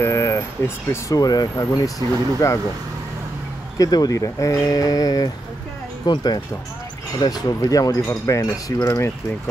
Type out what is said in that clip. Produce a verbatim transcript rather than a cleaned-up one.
E spessore agonistico di Lukaku. Che devo dire? Eh, contento. Adesso vediamo di far bene sicuramente in